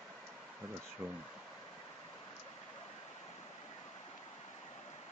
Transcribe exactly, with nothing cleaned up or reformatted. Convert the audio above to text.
Хорошо.